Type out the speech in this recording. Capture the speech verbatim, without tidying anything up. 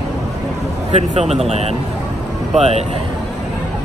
Couldn't film in the land, but.